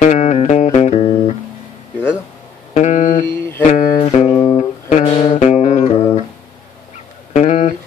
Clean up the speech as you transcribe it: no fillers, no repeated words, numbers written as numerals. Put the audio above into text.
Beleza? Mi, Ré, Dó, Ré, Dó, Lá. Mi.